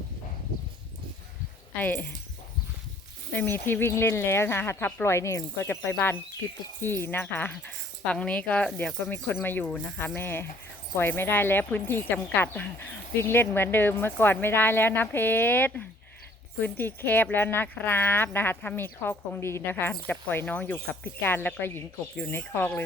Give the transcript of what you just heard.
ไอ ไม่มีที่วิ่งเล่นแล้วนะคะถ้าปล่อยนี่ก็จะไปบ้านพี่ปุ๊กกี้นะคะ ฝั่งนี้ก็เดี๋ยวก็มีคนมาอยู่นะคะ แม่ปล่อยไม่ได้แล้วพื้นที่จำกัด วิ่งเล่นเหมือนเดิมเมื่อก่อนไม่ได้แล้วนะเพชร พื้นที่แคบแล้วนะครับนะคะ ถ้ามีคอกคงดีนะคะ จะปล่อยน้องอยู่กับพี่การแล้วก็หญิงกบอยู่ในคอกเลย